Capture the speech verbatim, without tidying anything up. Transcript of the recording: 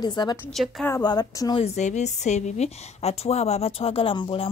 Abatuggyeko abo abatutunuuliza ebiisa ebibi, atuwa abo abatwagala mu bulamu.